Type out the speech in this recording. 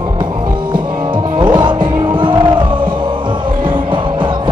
Oh, how can you roll? You know.